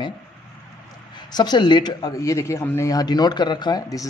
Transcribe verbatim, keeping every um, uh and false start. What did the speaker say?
सबसे लेट, ये देखिए हमने यहाँ डिनोट कर रखा है, दिस.